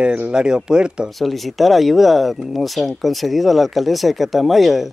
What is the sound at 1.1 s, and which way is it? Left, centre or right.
Speech, centre.